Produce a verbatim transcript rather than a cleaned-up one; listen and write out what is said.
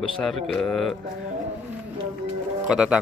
Besar ke Kota Tangerang.